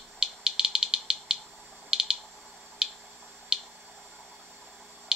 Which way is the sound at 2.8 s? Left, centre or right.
Centre.